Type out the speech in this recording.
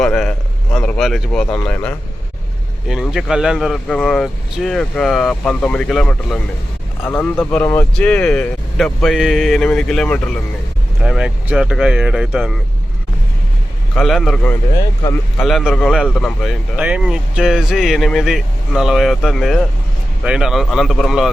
100 రూపాయలు ఇచ్చిపోతాను ఆయన. ఈ నుంచి కళ్యాణదుర్గం వచ్చి ఒక 19 కిలోమీటర్లు ఉంది. అనంతపురం వచ్చి 78 కిలోమీటర్లు ఉంది. టైం ఎగ్జాక్ట్గా 7 అవుతుంది. కళ్యాణదుర్గం ఇది. కళ్యాణదుర్గంలో వెళ్తున్నాం ప్రజెంట్. టైం ఇచ్చేసి 8:40 అవుతుంది. ప్రజెంట్ అనంతపురంలో.